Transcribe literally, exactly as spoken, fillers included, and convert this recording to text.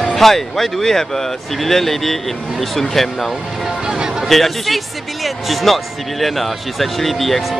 Hi, why do we have a civilian lady in Nee Soon camp now? Okay, actually she's, civilians. She's not civilian, uh, she's actually D X.